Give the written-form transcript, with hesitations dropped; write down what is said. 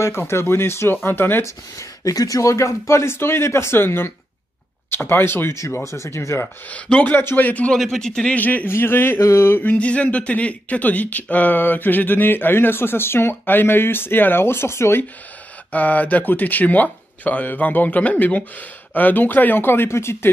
Quand t'es abonné sur internet et que tu regardes pas les stories des personnes. Pareil sur YouTube, hein, c'est ça qui me fait rire. Donc là, tu vois, il y a toujours des petites télés. J'ai viré une dizaine de télés cathodiques que j'ai donné à une association, à Emmaüs et à la ressourcerie d'à côté de chez moi. Enfin, 20 bornes quand même, mais bon. Donc là, il y a encore des petites télés.